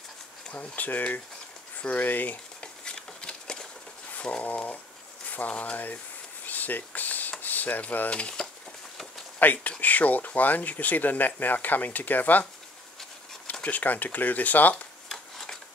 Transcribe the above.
1, 2, 3, 4, 5, 6, 7, 8 short ones. You can see the net now coming together. I'm just going to glue this up.